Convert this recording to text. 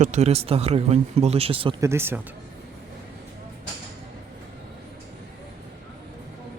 400 гривень, були 650.